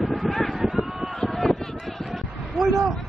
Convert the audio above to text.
Oyna.